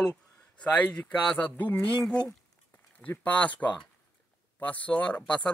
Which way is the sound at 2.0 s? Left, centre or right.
Centre.